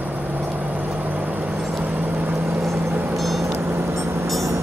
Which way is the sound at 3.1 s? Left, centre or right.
Centre.